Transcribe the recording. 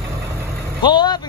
Pull up and